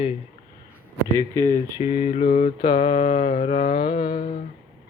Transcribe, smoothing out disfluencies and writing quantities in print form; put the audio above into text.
ঢেকেছিল তারা।